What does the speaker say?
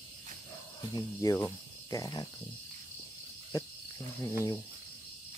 Như vườn cá cũng ít không nhiều.